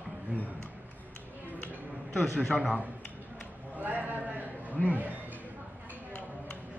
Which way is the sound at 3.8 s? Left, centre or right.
Right.